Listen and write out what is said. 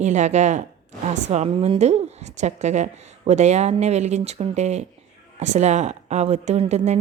ఇలాగా ఆ స్వామి ముందు చక్కగా ఉదయాన్నే వెలిగించుకుంటే అసలు ఆ ఒత్తి ఉంటుందండి.